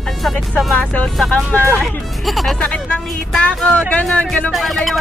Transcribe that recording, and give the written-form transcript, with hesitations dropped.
Ang sakit sa muscles sa kamay. Ang sakit ng hita ko. Ganon, ganon pala yung